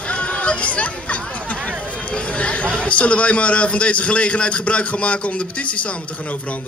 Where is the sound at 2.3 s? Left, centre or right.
Left.